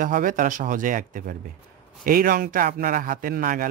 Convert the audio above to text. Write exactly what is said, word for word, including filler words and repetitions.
হবে, তারা সহজেই আঁকতে পারবে। এই রংটা আপনারা হাতের নাগালে।